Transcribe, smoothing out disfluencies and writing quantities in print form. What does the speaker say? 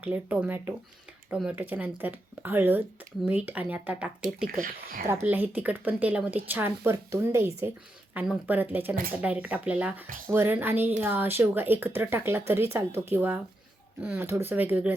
टाकले टोमॅटो, टोमॅटोच्या नंतर हळद, मीठ आणि आता टाकते तिखट. तर आपल्याला हे तिखट पण तेलामध्ये छान परतून द्यायचे आणि मग परतल्याच्या नंतर डायरेक्ट आपल्याला वरण आणि शेवगा एकत्र टाकला तरी चालतो किंवा थोडंसं वेगवेगळं.